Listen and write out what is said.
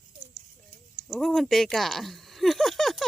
โอ้ มันเตะกะ